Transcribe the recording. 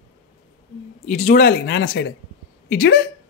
ఇటు చూడాలి నాన్న సైడ్, ఇటు చూడు.